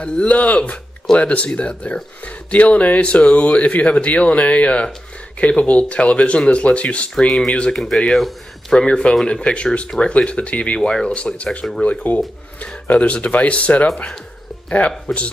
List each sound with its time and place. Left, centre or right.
0.0 s speech: left
7.2 s speech: centre
8.7 s speech: centre
10.8 s speech: centre
11.1 s speech: left